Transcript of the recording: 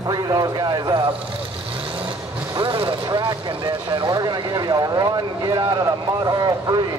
Free those guys up. Due to the track condition, we're going to give you one get out of the mud hole free.